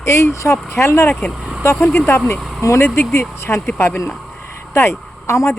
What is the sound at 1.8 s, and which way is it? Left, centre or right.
Speech, left.